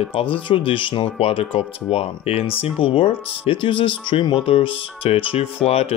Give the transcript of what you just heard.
of the traditional quadrocopter one. In simple words, it uses three motors to achieve flight.